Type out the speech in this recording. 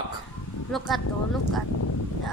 Look at, oh, look at.